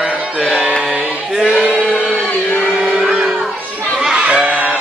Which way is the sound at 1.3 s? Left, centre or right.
Centre.